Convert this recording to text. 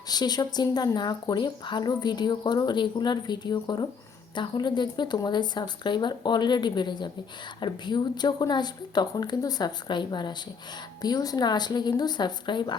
সেসব চিন্তা না করে ভালো ভিডিও করো, রেগুলার ভিডিও করো, তাহলে দেখবে তোমাদের সাবস্ক্রাইবার অলরেডি বেড়ে যাবে। আর ভিউজ যখন আসবে তখন কিন্তু সাবস্ক্রাইবার আসে, ভিউজ না আসলে কিন্তু সাবস্ক্রাইব।